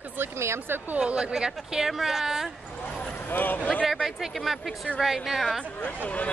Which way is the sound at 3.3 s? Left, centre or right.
Left.